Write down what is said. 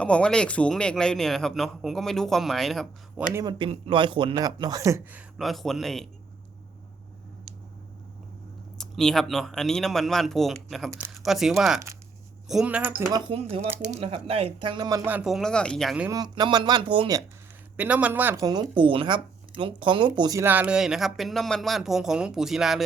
เขาบอกว่าเลขสูงเลขอะไรเนี่ยนะครับเนาะผมก็ไม่รู้ความหมายนะครับวันนี้มันเป็นรอยขนนะครับเนาะ รอยขนไอ้ นี่ครับเนาะอันนี้น้ำมันว่านโพงนะครับ ก็ถือว่า คุ้มนะครับ ถือว่าคุ้มถือว่าคุ้มนะครับ ได้ทั้งน้ำมันว่านโพงแล้วก็อีกอย่างหนึ่งน้ำมันว่านโพงเนี่ย เป็นน้ำมันว่านของหลวงปู่นะครับของหลวงปู่ศิลาเลยนะครับ เป็นน้ำมันว่านโพงของหลวงปู่ศิลาเลย